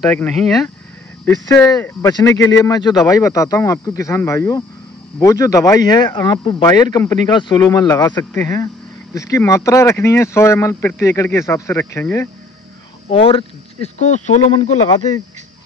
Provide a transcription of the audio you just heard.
Attack नहीं है। इससे बचने के लिए मैं जो दवाई बताता हूँ आपको किसान भाइयों, वो जो दवाई है आप बायर कंपनी का सोलोमन लगा सकते हैं, जिसकी मात्रा रखनी है 100 ml प्रति एकड़ के हिसाब से रखेंगे। और इसको सोलोमन को लगाते